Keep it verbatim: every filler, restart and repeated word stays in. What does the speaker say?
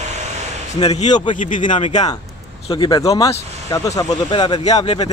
Συνεργείο που έχει μπει δυναμικά στο γήπεδό μας, καθώς από εδώ πέρα, παιδιά, βλέπετε.